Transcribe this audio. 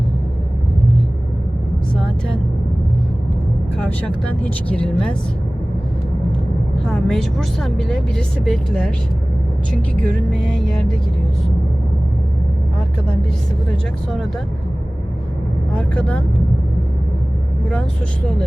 Zaten kavşaktan hiç girilmez. Ha, mecbursan bile birisi bekler. Çünkü görünmeyen yerde giriyorsun. Arkadan birisi vuracak, sonra da arkadan vuran suçlu olacak.